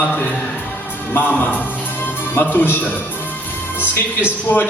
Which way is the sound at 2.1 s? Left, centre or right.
Left.